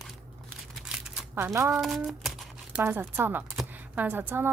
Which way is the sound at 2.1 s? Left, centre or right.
Centre.